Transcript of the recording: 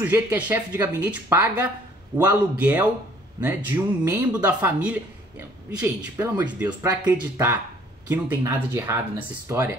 Sujeito que é chefe de gabinete paga o aluguel, né, de um membro da família. Gente, pelo amor de Deus, para acreditar que não tem nada de errado nessa história,